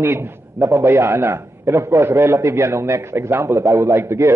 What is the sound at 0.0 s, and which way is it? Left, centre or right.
A man's voice, right.